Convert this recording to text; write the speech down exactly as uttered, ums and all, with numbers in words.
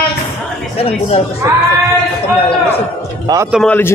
Kanang bunal ko sa atong mga lang. Ato mga legend.